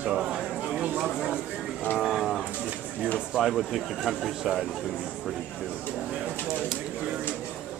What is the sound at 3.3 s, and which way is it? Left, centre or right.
Speech, centre.